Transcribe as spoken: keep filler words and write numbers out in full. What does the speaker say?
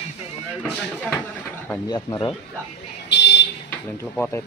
పని చేస్తున్నారు. లింట్లు పోతాయి.